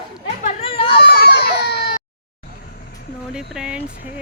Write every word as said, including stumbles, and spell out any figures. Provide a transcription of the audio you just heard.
ನೋಡಿ ಫ್ರೆಂಡ್ಸ್.